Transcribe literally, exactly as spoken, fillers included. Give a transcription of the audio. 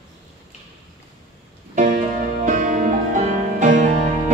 (no speech)